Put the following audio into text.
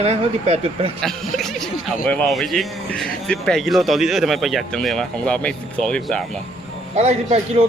นะ18.8 เอาไปเมาไปอีก18 กิโลต่อลิตรเออทำไมประหยัดจังเลยวะของเราไม่12 13เนาะ อะไร18กิโล